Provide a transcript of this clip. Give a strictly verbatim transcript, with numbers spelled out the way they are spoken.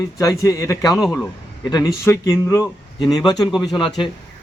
চাইছে এটা কেন হলো? এটা নিশ্চয়ই কেন্দ্র যে নির্বাচন কমিশন আছে।